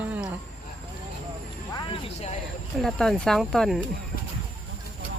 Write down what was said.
คนละต้นสองต้น